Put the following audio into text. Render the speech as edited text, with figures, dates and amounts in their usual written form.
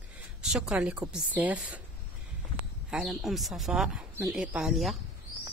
شكرا لكم بزاف. عالم ام صفاء من إيطاليا.